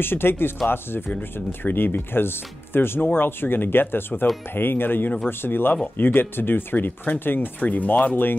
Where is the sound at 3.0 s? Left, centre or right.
Left.